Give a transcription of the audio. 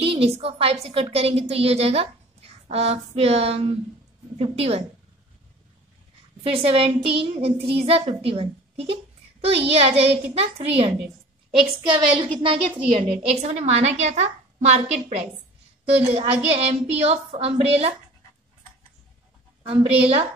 इसको 5 से कट करेंगे तो ये हो जाएगा 51, फिर 17 3 ज़ा 51, ठीक है। तो ये आ जाएगा कितना 300। एक्स का वैल्यू कितना आ गया 300। एक्स हमने माना क्या था, मार्केट प्राइस। तो आगे MP of umbrella.